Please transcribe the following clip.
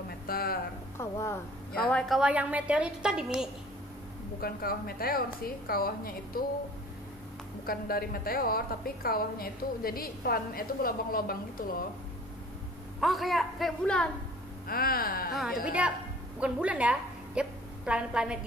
Kawah. Ya. Kawah, kawah yang meteor itu tadi, Mi. Bukan kawah meteor sih, kawahnya itu bukan dari meteor, tapi kawahnya itu jadi planet itu berlubang-lubang gitu loh. Oh, kayak kayak bulan. Ah, Ah, ya. Tapi dia bukan bulan ya. Dia planet-planet.